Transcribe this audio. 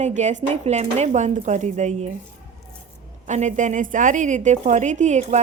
ગેસની ફ્લેમને બંધ કરી દઈએ અને તેને સારી રીતે ફરીથી એકવાર.